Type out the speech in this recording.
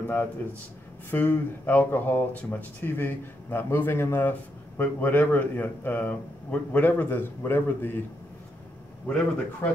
Or not it's food, alcohol, too much TV, not moving enough, whatever, whatever the crutch.